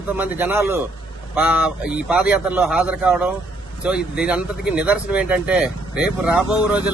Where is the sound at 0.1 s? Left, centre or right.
Centre.